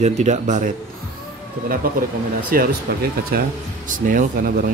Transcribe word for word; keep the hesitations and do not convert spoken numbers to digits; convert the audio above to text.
Dan tidak baret. Itu kenapa aku rekomendasi harus pakai kaca Snell karena barang.